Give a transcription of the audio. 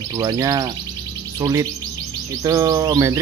Keduanya sulit. Itu Om Hendri.